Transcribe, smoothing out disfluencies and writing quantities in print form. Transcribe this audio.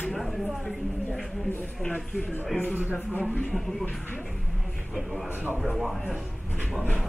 It's not real life.